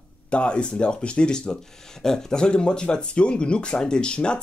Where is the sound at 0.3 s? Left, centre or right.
Left.